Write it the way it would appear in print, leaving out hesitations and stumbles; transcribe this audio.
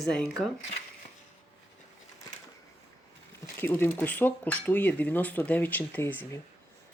Зенька. Такий один кусок коштує 99 центезимів.